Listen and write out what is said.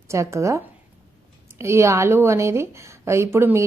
చక్కగా. ఈ ఆలు అనేది ఇప్పుడు.